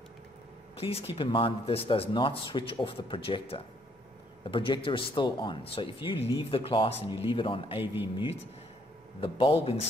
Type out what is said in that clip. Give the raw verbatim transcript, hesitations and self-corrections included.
Please keep in mind that this does not switch off the projector. The projector is still on. So if you leave the class and you leave it on A V mute, the bulb in